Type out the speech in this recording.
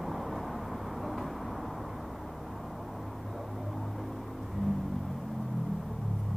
(no speech)